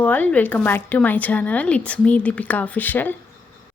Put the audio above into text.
All welcome back to my channel. It's me Deepika official.